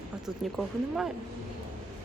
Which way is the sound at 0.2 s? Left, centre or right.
Centre.